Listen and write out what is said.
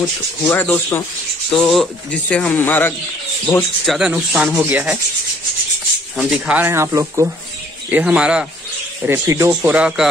हुआ है दोस्तों, तो जिससे हमारा बहुत ज़्यादा नुकसान हो गया है। हम दिखा रहे हैं आप लोग को, ये हमारा रेफिडोफोरा का